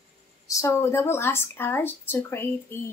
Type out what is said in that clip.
So that will ask us to create a